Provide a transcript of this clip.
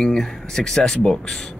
Success books.